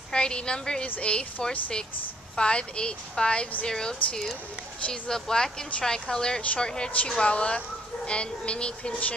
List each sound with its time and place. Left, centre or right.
0.1 s a woman's voice: centre
0.8 s a woman's voice: left